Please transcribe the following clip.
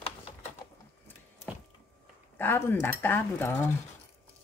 까분다, 까불어.